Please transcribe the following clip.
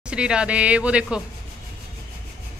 श्री राधे। वो देखो।